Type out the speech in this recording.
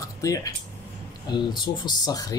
تقطيع الصوف الصخري.